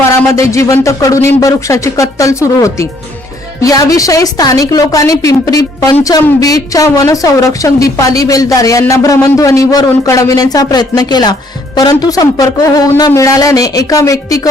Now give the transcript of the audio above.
शिवारामध्ये जिवंत कडुनिंब वृक्षाची कत्तल सुरू होती. याविषयी स्थानिक लोकांनी पिंपरी पंचम बीटच्या वनसंरक्षक दीपाली बेलदार यांना भ्रमणध्वनीवरून कळविण्याचा प्रयत्न केला, परंतु संपर्क होऊ न मिळाल्याने एका व्यक्ती.